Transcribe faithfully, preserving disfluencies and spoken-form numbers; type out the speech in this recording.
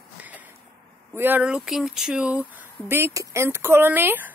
We are looking to big ant colony.